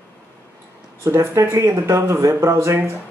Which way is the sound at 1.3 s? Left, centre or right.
Right.